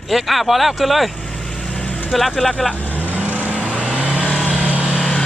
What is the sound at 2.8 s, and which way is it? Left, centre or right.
Vehicle, right.